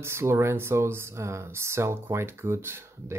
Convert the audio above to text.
Lorenzo's sell quite good.